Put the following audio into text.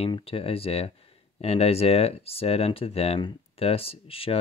To Isaiah. And Isaiah said unto them, Thus shall